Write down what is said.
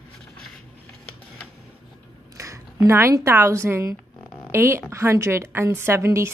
9,876.